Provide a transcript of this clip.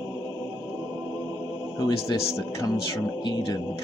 Who is this that comes from Eden,